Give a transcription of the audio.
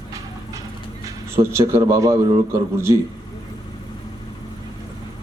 स्वच्छकर बाबा वेलुळकर गुरुजी.